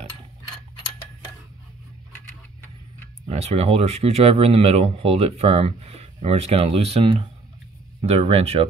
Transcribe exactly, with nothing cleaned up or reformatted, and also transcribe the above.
All right, so we're gonna hold our screwdriver in the middle, hold it firm, and we're just gonna loosen the wrench up.